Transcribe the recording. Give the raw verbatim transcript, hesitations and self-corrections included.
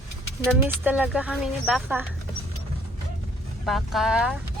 Na-miss talaga kami ni Baka. Baka.